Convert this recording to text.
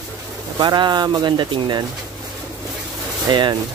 Para maganda tingnan. Ayan.